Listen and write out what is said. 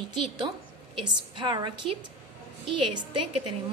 Periquito es parakeet y este que tenemos.